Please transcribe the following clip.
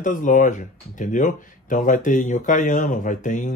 lojas, entendeu? Então vai ter em Okayama, vai ter em